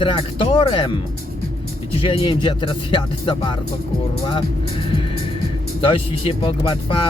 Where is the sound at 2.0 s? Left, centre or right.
Centre.